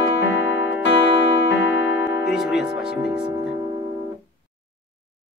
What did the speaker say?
이런 식으로 연습하시면 되겠습니다.